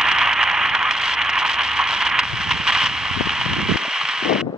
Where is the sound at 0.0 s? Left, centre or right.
Centre.